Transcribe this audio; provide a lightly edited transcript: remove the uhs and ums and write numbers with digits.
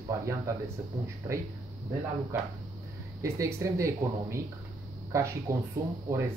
Varianta de săpun spray de la Lucart. Este extrem de economic, ca și consum, o